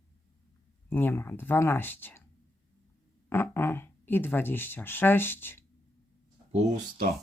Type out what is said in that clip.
Nie ma. 12. O, o. I 26. Pusto.